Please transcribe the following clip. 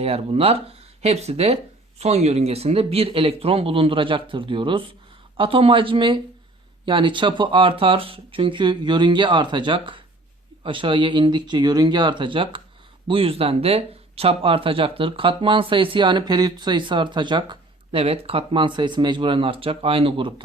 Eğer bunlar hepsi de son yörüngesinde bir elektron bulunduracaktır diyoruz. Atom hacmi yani çapı artar. Çünkü yörünge artacak. Aşağıya indikçe yörünge artacak. Bu yüzden de çap artacaktır. Katman sayısı yani periyot sayısı artacak. Evet, katman sayısı mecburen artacak. Aynı grupta.